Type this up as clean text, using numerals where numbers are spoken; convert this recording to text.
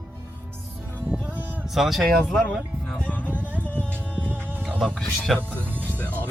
Sana şey yazdılar mı? Ne yazdılar? Adam kış kış yaptı. İşte abi.